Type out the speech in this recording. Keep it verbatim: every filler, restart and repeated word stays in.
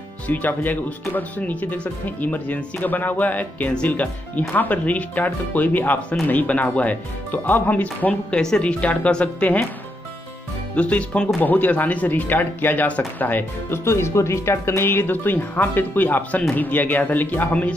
Switch off हो जाएगा। उसके बाद दोस्तों नीचे देख सकते हैं इमरजेंसी का बना हुआ है, कैंसिल का, यहाँ पर रीस्टार्ट का कोई भी ऑप्शन नहीं बना हुआ है। तो अब हम इस फ़ोन को कैसे रीस्टार्ट कर सकते हैं? दोस्तों इस फ़ोन को बहुत ही आसानी से रीस्टार्ट किया जा सकता है। दोस्तों इसको रीस्टार्ट करने के लिए दोस्तों यहाँ पे तो कोई ऑप्शन नहीं दिया गया था, लेकिन अब हमें इस